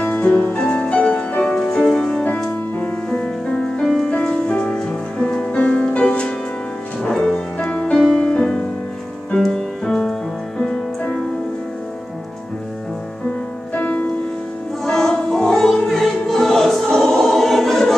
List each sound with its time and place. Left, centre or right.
0.0 s music: left
0.6 s music: centre
1.5 s music: centre
2.2 s music: left
3.8 s music: centre
4.1 s music: centre
5.6 s music: left
7.0 s music: centre
9.8 s music: centre
13.7 s music: left
14.9 s music: centre